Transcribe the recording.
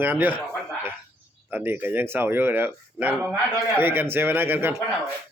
งานอยู่ ตอนนี้ก็ยังเช้าอยู่ เดี๋ยวนั่งคุยกันเสวนากันก่อน